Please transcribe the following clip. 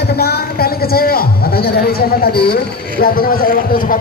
Tenang, tali kecewa katanya dari siapa tadi? Ya, punya masih ada waktu.